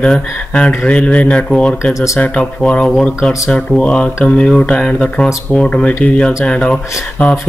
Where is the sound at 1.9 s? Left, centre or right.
Left.